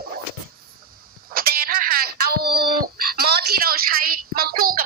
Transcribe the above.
แต่ถ้าหากเอา มอสที่เราใช้มาคู่กับ